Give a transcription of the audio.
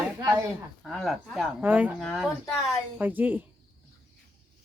ไปหารับจ้าง เฮ้ย ทำงาน คนตาย พอกี้